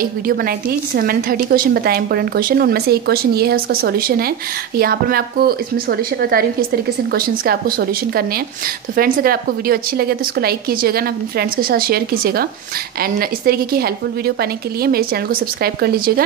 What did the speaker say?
एक वीडियो बनाई थी जिसमें मैंने 30 क्वेश्चन बताए, इंपॉर्टेंट क्वेश्चन। उनमें से एक क्वेश्चन ये है, उसका सॉल्यूशन है। यहाँ पर मैं आपको इसमें सॉल्यूशन बता रही हूँ किस तरीके से इन क्वेश्चंस का आपको सॉल्यूशन करने हैं। तो फ्रेंड्स, अगर आपको वीडियो अच्छी लगे तो इसको लाइक कीजिएगा ना, अपने फ्रेंड्स के साथ शेयर कीजिएगा। एंड इस तरीके की हेल्पफुल वीडियो पाने के लिए मेरे चैनल को सब्सक्राइब कर लीजिएगा।